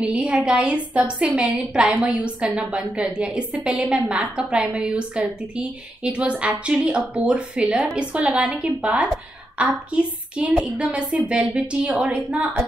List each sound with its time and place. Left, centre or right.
0.0 s a woman's voice: centre